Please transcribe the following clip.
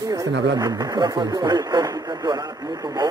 Están hablando. Para fazer um restante de campeonato muito bom.